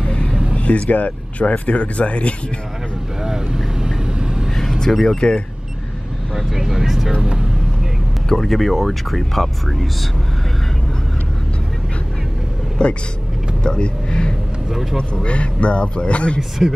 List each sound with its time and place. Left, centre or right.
0.6 s speech: left
3.2 s vehicle: centre
4.5 s vehicle: centre
5.0 s speech: centre
6.3 s speech: centre
7.2 s vehicle: centre
8.4 s speech: centre
12.8 s speech: left
14.7 s speech: centre
15.2 s speech: left
16.6 s speech: centre